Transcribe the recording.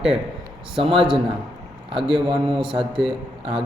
સમાજના આગેવાનો સાથે.